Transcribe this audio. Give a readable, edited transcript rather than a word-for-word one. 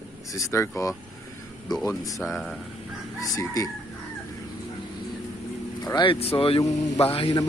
Sister ko doon sa city. Alright, so yung bahay naman.